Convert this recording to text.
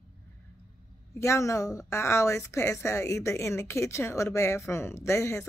Y'all know I always pass out either in the kitchen or the bathroom. That has